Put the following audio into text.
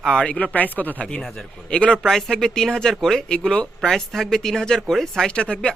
আর এগুলোর প্রাইস কত থাকবে? 3000 করে। এগুলোর প্রাইস থাকবে 3000 করে। এগুলো প্রাইস থাকবে 3000 করে। সাইজটা থাকবে।